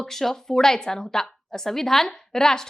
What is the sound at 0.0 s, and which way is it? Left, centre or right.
A woman's voice, centre.